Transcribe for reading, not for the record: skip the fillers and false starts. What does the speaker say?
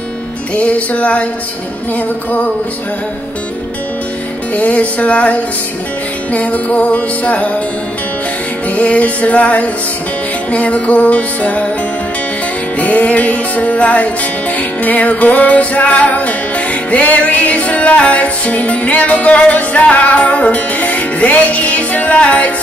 There's a light and it never goes out. There's a light and it never goes out. There's a light and it never goes out. There is a light and it never goes out. There is a light and it never goes out. There is a light.